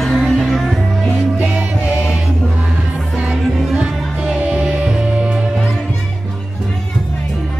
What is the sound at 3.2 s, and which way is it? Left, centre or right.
Music, centre.